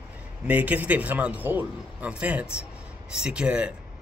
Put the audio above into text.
Mais qu'est-ce qui était vraiment drôle, en fait, c'est que.